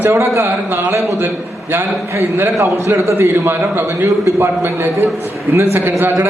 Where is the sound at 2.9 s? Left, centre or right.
Right.